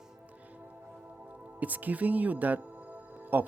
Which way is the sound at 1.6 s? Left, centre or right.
Right.